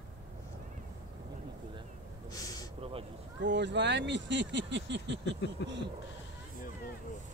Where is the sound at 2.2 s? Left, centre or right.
Centre.